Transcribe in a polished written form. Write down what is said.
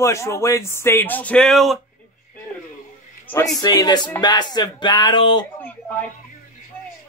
Busch will win stage 2. Let's see this massive battle.